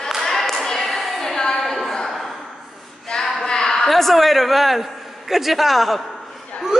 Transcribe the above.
That's a way to run. Good job.